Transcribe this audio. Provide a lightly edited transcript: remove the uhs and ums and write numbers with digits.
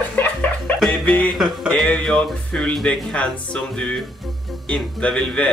Baby, er jag full det kan som du inte vill.